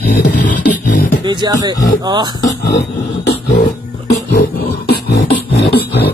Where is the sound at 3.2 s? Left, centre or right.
Left.